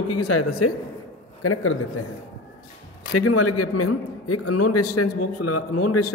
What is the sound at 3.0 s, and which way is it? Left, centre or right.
A man's voice, left.